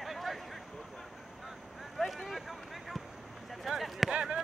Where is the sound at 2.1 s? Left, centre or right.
Centre.